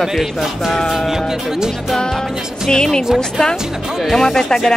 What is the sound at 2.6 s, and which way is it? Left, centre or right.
Speech, left.